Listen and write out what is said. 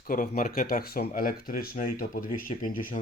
Skoro w marketach są elektryczne i to po 250